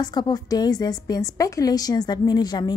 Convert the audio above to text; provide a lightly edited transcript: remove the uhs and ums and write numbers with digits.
Last couple of days, there's been speculations that Minnie Dlamini